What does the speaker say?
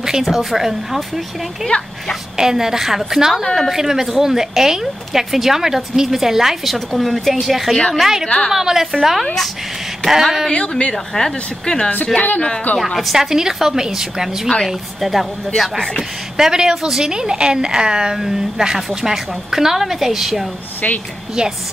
Begint over een half uurtje, denk ik. Ja. En dan gaan we knallen. Dan beginnen we met ronde 1. Ja, ik vind het jammer dat het niet meteen live is, want dan konden we meteen zeggen: joh meiden, kom allemaal even langs. Ja. Maar we hebben heel de middag, hè, dus ze kunnen. Ze kunnen nog komen. Ja, het staat in ieder geval op mijn Instagram, dus wie weet. Daarom, dat is waar. Precies. We hebben er heel veel zin in en wij gaan volgens mij gewoon knallen met deze show. Zeker. Yes.